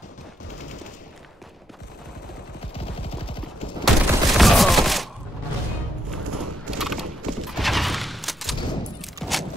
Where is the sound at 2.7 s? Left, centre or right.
Centre.